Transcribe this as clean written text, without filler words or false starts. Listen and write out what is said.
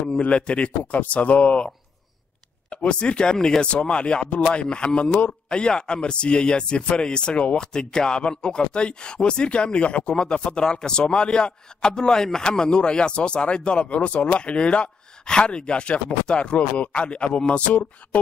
Milatari ku qabsado. Wasiirka amniga ee Soomaaliya Cabdulaahi Maxamed Nuur ayaa amar siiyey Yaasiin Farey, isagoo wakhti gaaban u qabtay. Wasiirka amniga xukuumadda federaalka Soomaaliya Cabdulaahi Maxamed Nuur ayaa soo saaray dalab culus oo la xidhiidha xariga Sheekh Mukhtaar Roobow Cali Abumansuur.